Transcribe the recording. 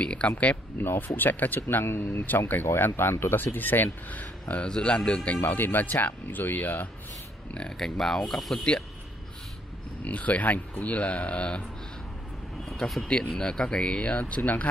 Cam kép nó phụ trách các chức năng trong cái gói an toàn Toyota Safety Sense, giữ làn đường, cảnh báo tiền va chạm, rồi cảnh báo các phương tiện khởi hành cũng như là các phương tiện, các cái chức năng khác.